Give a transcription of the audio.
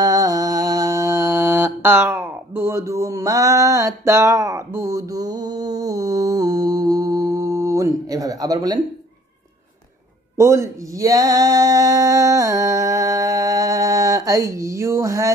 আ'বুদু মা তা'বুদুন, এভাবে আবার বলেন। কুল ইয়া আইয়ুহাল।